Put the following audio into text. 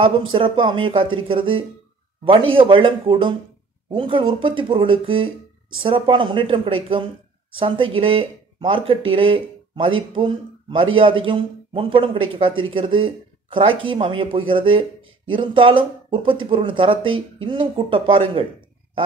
லாபம் சிறப்பாக அமைய காத்திருக்கிறது. வணிக வளம் கூடும். உங்கள் உற்பத்தி பொருட்களுக்கு சிறப்பான முன்னேற்றம் கிடைக்கும். சந்தையிலே மார்க்கெட்டிலே மதிப்பும் மரியாதையும் முன்பணம் கிடைக்க காத்திருக்கிறது. கிராக்கியும் அமையப் போகிறது. இருந்தாலும் உற்பத்தி பொருளின் தரத்தை இன்னும் கூட்ட பாருங்கள்.